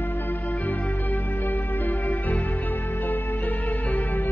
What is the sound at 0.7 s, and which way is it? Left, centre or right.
Music, left.